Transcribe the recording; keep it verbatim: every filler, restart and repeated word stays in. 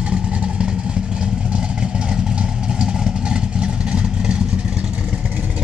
(no speech)